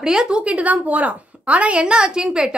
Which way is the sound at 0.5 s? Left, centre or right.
Right.